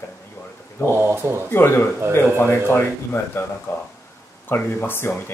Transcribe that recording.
たいな言われたけど。ああ、そうなんです。言われて言われて。で、お金今やったらなんか借りれますよみたいな。